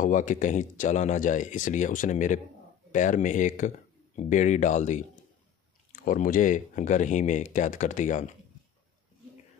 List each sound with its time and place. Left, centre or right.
0.0 s speech: left